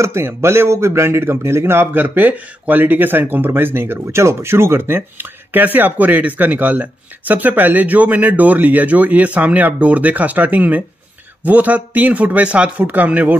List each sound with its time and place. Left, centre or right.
0.0 s speech: right
2.0 s speech: right
4.2 s speech: right
12.8 s speech: right